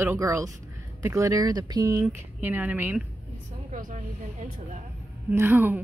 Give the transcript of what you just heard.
Little girls. The glitter, the pink, you know what I mean? Some girls aren't even into that. No.